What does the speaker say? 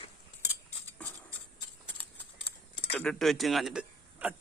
ഇട്ടിട്ട് വെച്ച് കഴിഞ്ഞിട്ട്.